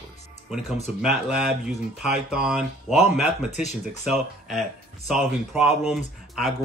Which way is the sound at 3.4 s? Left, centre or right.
Left.